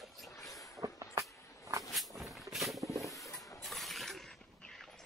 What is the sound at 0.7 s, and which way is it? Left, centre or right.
Vehicle, right.